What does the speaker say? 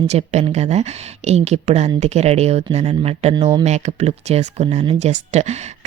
చెప్పాను కదా, ఇంక ఇప్పుడు అందుకే రెడీ అవుతున్నాను అనమాట. No makeup look చేసుకున్నాను, జస్ట్.